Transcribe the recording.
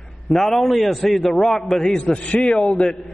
Not only is He the rock, but He's the shield that